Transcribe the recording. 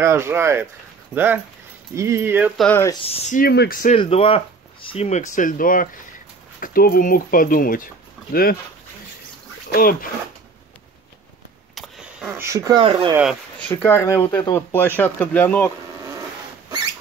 Поражает, да? И это SIM XL2, SIM XL2, кто бы мог подумать, да? Оп. Шикарная, шикарная вот эта вот площадка для ног.